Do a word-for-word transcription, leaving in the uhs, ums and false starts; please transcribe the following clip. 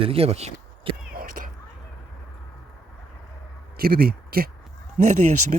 Gel bakayım. Gel. Orada. Gel bebeğim gel. Nerede yersin bebeğim?